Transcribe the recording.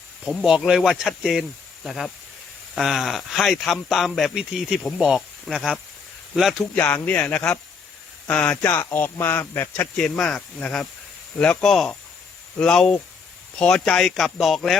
ผมบอกเลยว่าชัดเจนนะครับ ให้ทำตามแบบวิธีที่ผมบอกนะครับ และทุกอย่างเนี่ยนะครับ จะออกมาแบบชัดเจนมากนะครับ แล้วก็ เรา พอใจกับดอกแล้ว